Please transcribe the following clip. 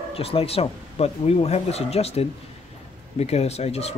Just like so. But we will have this adjusted because I just